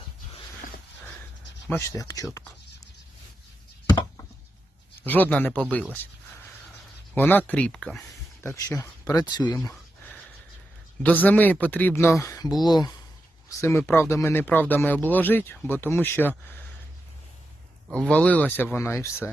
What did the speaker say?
Бачите, як чітко. Жодна не побилась. Вона кріпка. Так що працюємо. До зими потрібно було всіми правдами-неправдами обложити, бо тому що обвалилася вона і все.